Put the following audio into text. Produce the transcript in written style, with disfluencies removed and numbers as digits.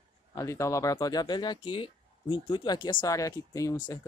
Ali está o laboratório de abelha. Aqui, o intuito aqui, essa área aqui que tem um cerca.